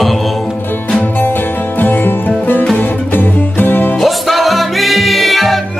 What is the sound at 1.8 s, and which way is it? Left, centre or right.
Music, left.